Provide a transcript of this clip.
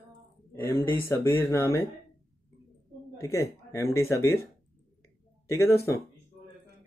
MD Sabir नाम है, ठीक है, MD Sabir, ठीक है दोस्तों।